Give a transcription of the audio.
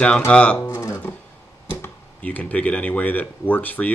Down, up. You can pick it any way that works for you.